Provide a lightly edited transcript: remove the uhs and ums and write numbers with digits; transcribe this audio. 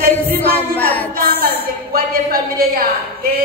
Simanyi nakugamba nze nkuwadde famire yange.